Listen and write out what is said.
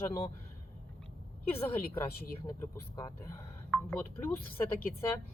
І взагалі краще їх не припускати. От, плюс все-таки це.